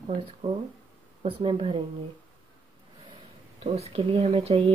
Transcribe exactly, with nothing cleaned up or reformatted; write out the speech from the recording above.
और उसको उसमें भरेंगे। तो उसके लिए हमें चाहिए।